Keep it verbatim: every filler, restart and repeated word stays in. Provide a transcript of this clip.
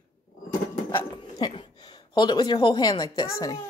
Uh, here. Hold it with your whole hand like this, honey.